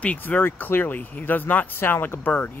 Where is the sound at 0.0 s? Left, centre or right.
Centre.